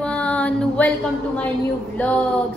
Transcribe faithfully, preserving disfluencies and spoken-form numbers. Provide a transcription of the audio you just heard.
Welcome to my new vlog.